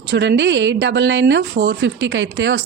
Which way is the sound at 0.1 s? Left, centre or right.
Right.